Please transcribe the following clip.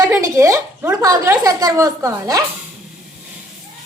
పిండికి 3 పావు కిలోలు చక్కెర పోసుకోవాలి.